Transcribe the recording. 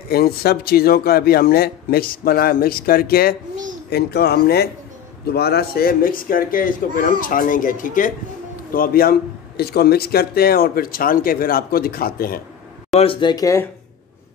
इन सब चीज़ों का अभी हमने मिक्स करके इनको हमने दोबारा से मिक्स करके इसको फिर हम छानेंगे, ठीक है। तो अभी हम इसको मिक्स करते हैं और फिर छान के फिर आपको दिखाते हैं। बस देखें।